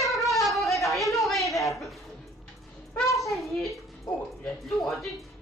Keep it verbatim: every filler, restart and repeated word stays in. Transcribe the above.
Vad jag lovar er det. Vad säger ordet låd?